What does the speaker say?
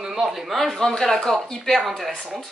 Me mordre les mains, je rendrai la corde hyper intéressante.